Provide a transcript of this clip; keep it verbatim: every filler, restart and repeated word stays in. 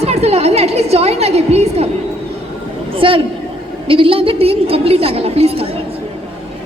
ಮಾಡ್ಸಲ್ಲ, ಅಂದರೆ at least join ಆಗಿ. Please come sir. ನೀವಿಲ್ಲ ಅಂದರೆ ಟೀಮ್ ಕಂಪ್ಲೀಟ್ ಆಗಲ್ಲ. Please come.